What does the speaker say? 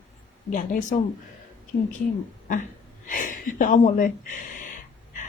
อยากได้ส้มเข้มๆอ่ะ เอาหมดเลย